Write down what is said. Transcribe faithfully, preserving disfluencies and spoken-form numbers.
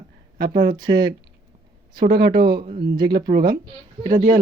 আপনার হচ্ছে ছোটোখাটো যেগুলো প্রোগ্রাম, এটা দিয়ে।